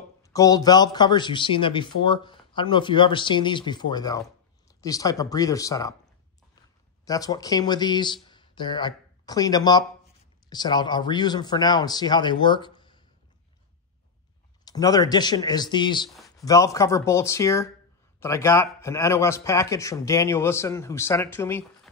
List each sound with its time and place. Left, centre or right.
0.2 s a man's voice: centre
7.1 s a man's voice: centre
14.6 s a man's voice: centre